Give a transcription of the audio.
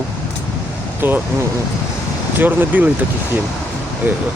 То чорно-білий такий фільм.